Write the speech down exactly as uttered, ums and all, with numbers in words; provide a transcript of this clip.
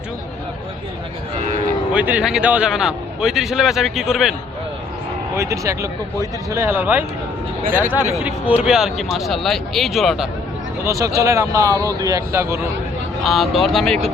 একটু পঁয়ত্রিশ ভেঙে দেওয়া যাবে না। পঁয়ত্রিশ হলে বেচা বিক্রি করবেন? পঁয়ত্রিশ, এক লক্ষ পঁয়ত্রিশ হলে হেলাল ভাই বেচা বিক্রি করবে আর কি মাশাল্লাহ এই জোড়াটা। তো দর্শক চলেন আমরা আরো দুই একটা গরুর দরদামে একটু।